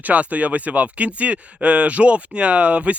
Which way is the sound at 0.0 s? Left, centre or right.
Right.